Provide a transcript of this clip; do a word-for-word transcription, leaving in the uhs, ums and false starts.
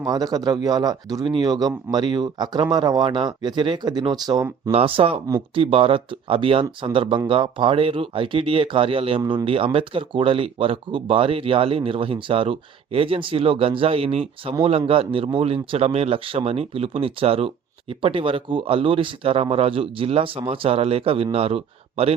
మాదక ద్రవ్యాల దుర్వినియోగం మరియు అక్రమ రవాణా వ్యతిరేక దినోత్సవం నషా ముక్తి భారత్ అభియాన్ సందర్భంగా పాడేరు ఐటీడీఏ కార్యాలయం నుండి అంబేద్కర్ కూడలి వరకు భారీ ర్యాలీ నిర్వహించారు. ఏజెన్సీలో గంజాయిని సమూలంగా నిర్మూలించడమే లక్ష్యమని పిలుపునిచ్చారు. ఇప్పటి వరకు అల్లూరి సీతారామరాజు జిల్లా సమాచార లేఖ విన్నారు. మరిన్ని.